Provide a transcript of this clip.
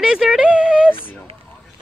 It is, there it is.